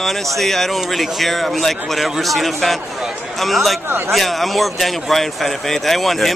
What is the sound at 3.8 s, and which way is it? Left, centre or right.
Speech, right.